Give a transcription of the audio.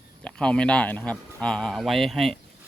จะเข้าไม่ได้นะครับ ไว้ให้